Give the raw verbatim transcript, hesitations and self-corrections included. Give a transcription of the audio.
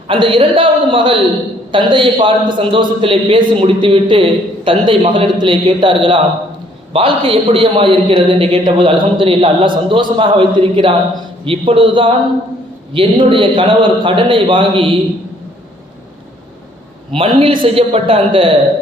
அந்த இரண்டாவது மகள் தந்தையை பார்த்து சந்தோஷத்திலே பேசி முடித்துவிட்டு தந்தை மகளிடத்திலே கேட்டார்களாம், வாழ்க்கை எப்படியம்மா இருக்கிறது என்று கேட்டபோது, அல்ஹம்துலில்லாஹ், அல்லாஹ் சந்தோஷமாக வைத்திருக்கிறான். இப்பொழுதுதான் என்னுடைய கணவர் கடனை வாங்கி மண்ணில் செய்யப்பட்ட அந்த